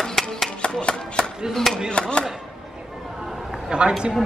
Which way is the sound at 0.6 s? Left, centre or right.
Left.